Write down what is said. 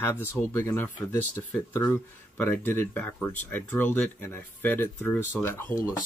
Have this hole big enough for this to fit through, but I did it backwards. I drilled it and I fed it through so that hole is